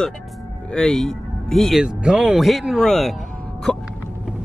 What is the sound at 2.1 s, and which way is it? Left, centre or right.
Speech, right.